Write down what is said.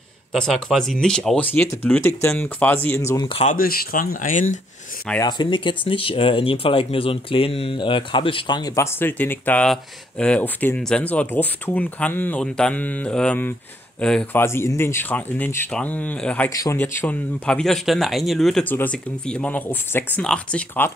Dass er quasi nicht ausgeht. Das löte ich dann quasi in so einen Kabelstrang ein. Naja, finde ich jetzt nicht. In jedem Fall habe ich mir so einen kleinen Kabelstrang gebastelt, den ich da auf den Sensor drauf tun kann und dann quasi in den Strang habe ich jetzt schon ein paar Widerstände eingelötet, sodass ich irgendwie immer noch auf 86 Grad